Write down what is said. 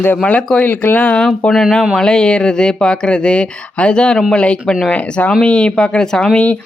இந்த மலை கோயிலுக்கெல்லாம் போனேன்னா மலை ஏறுறது பார்க்குறது அதுதான் ரொம்ப லைக் பண்ணுவேன். சாமி பார்க்குற சாமி.